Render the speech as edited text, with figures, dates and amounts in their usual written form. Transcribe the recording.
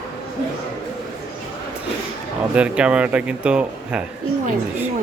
আমাদের ক্যামেরাটা কিন্তু হ্যাঁ ইংলিশ।